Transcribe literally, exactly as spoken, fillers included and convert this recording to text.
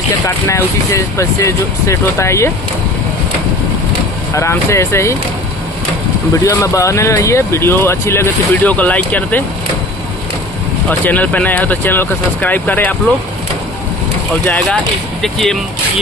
क्या काटना है उसी से से जो सेट होता है ये आराम से। ऐसे ही वीडियो में बने रहिए। वीडियो अच्छी लगे तो वीडियो को लाइक कर दे और चैनल पर नए हो तो चैनल को सब्सक्राइब करें आप लोग। और जाएगा देखिए।